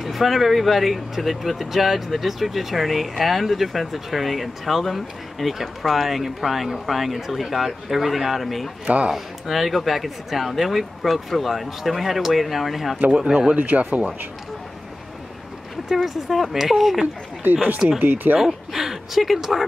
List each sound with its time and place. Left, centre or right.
0.0 s speech: centre
8.8 s speech: right
9.1 s speech: centre
13.1 s speech: centre
13.6 s speech: right
16.1 s speech: centre
18.0 s speech: right
18.4 s speech: centre